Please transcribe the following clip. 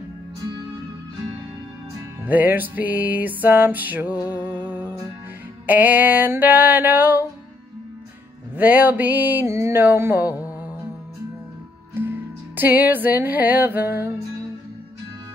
There's peace, I'm sure, and I know there'll be no more tears in heaven.